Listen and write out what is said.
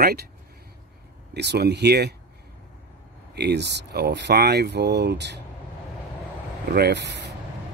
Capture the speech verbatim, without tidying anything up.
Right, this one here is our five volt ref.